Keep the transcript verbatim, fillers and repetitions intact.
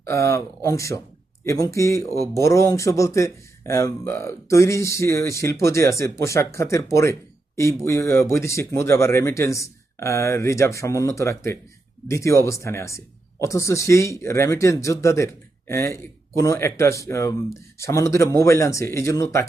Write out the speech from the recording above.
অংশ, এবং কি বড় অংশ বলতে তৈরি শিল্প যে আছে পোশাক খাতের পরে এই বৈদেশিক মুদ্রা বা রেমিটেন্স রিজার্ভ সমুন্নত রাখতে দ্বিতীয় অবস্থানে আছে। অথচ সেই রেমিটেন্স যোদ্ধাদের কোনো একটা সামান্য দুটা মোবাইল আনছে, এই জন্য তাকে।